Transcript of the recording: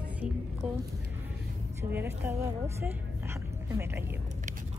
5. Si hubiera estado a 12, me la llevo.